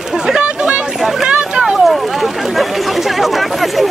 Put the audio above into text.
Wlodłem z brodą!